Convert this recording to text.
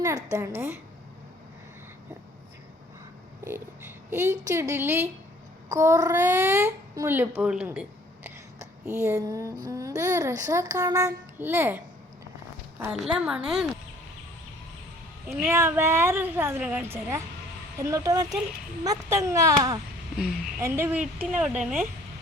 അടുത്താണ്. ഈ ചെടിയിൽ കുറേ മുല്ലപ്പൂവുകളുണ്ട്. എന്ത് രസമാണ് കാണാൻ അല്ലേ? നല്ല മണമുണ്ട്. ഇനി ഞാൻ വേറൊരു സാധനം കാണിച്ചു തരാം. എന്നിട്ടെന്ന് വെച്ചാൽ മത്തങ്ങ. എന്റെ വീട്ടിനവിടെയാണ്.